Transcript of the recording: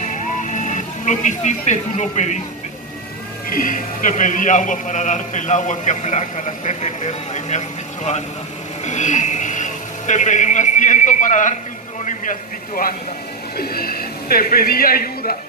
Tú lo quisiste, tú lo pediste. Te pedí agua para darte el agua que aplaca la sed eterna y me has dicho anda. Te pedí un asiento para darte un trono y me has dicho anda. Te pedí ayuda.